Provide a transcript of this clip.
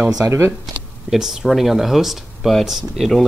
Inside of it. It's running on the host, but it only